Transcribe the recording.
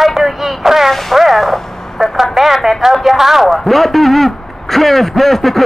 Do ye transgress the commandment of Yahweh? Why do you transgress the